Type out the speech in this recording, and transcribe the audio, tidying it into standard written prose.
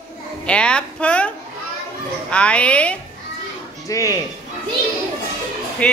F I J.